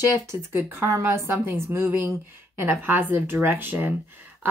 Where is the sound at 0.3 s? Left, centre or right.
Right.